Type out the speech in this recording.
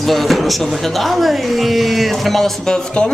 Ви хорошо виглядали і тримали себе в тонусі.